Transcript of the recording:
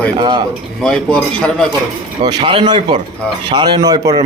9 পর, 9.5 পর। ও, 9.5 পর। হ্যাঁ। 9.5 পরের।